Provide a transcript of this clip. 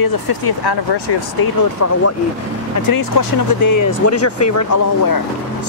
Is the 50th anniversary of statehood for Hawaii. And today's question of the day is, what is your favorite aloha wear?